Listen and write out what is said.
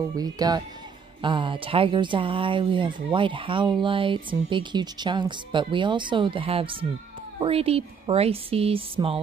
We've got tiger's eye, we have white howlite, some big huge chunks, but we also have some pretty pricey small.